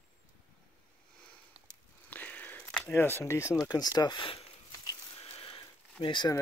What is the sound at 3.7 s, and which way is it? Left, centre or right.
Speech, left.